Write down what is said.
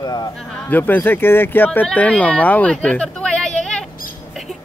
Yo pensé que de aquí a Petén nomás usted. La tortuga ya llegué.